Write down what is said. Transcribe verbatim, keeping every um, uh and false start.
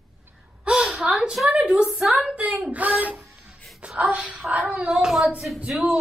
I'm trying to do something, but uh, I don't know what to do.